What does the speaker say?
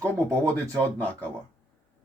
Кому поводиться однаково.